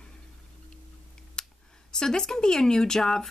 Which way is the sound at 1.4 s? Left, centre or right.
Centre.